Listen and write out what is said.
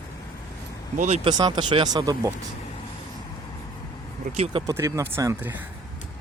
Будуть писати, що я садобот. Бруківка потрібна в центрі.